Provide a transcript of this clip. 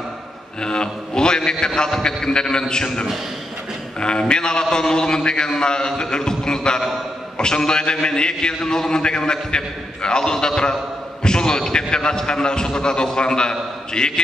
Улуу эмгектерди калтырып кеткендерин мен түшүндүм. «Мен Ала Тоонун уулумун» деген ырды уктуңуздар. Ошондой эле «Мен эки элдин уулумун» деген мына китеп алдыбызда турат. Ушул китептерди ачканда, ушул ырларды окуганда эки.